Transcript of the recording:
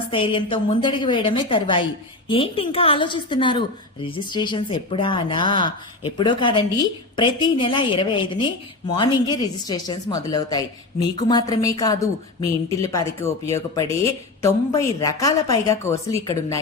స్థైర్యంతో ముందడుగు వేయడమే తరువాయి. ఏంటి ఇంకా ఆలోచిస్తున్నారు? రిజిస్ట్రేషన్స్ ఎప్పుడా అనా? ఎప్పుడో కాదండి, ప్రతి నెల 25ని మార్నింగే రిజిస్ట్రేషన్స్ మొదలవుతాయి. మీకు మాత్రమే కాదు, మీ ఇంటిల్లిపాదికి ఉపయోగపడే 90 రకాల పైగా కోర్సులు ఇక్కడున్నాయి.